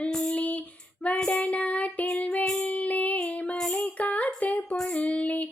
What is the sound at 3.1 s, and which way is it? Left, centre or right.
Female singing, left.